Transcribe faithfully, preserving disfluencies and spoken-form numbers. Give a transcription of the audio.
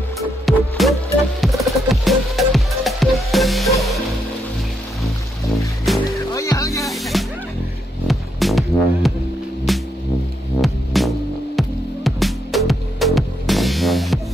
Oh iya, oh iya.